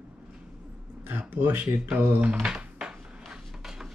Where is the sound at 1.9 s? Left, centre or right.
Right.